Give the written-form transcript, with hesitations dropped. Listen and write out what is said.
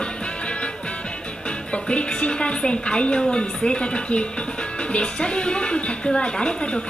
北陸新幹線開業を見据えた時、列車で動く客は誰かと。